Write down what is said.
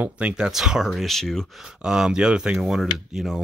Don't think that's our issue. The other thing I wanted to, you know,